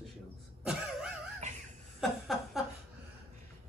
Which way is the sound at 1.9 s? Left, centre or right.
Centre.